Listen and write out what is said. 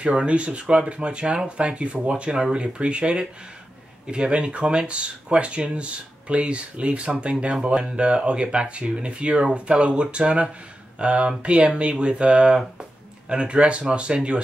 If you're a new subscriber to my channel, thank you for watching. I really appreciate it. If you have any comments, questions, please leave something down below and I'll get back to you. And if you're a fellow woodturner, PM me with an address and I'll send you a